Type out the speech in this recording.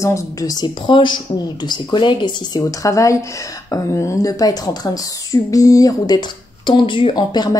De ses proches ou de ses collègues si c'est au travail, ne pas être en train de subir ou d'être tendu en permanence.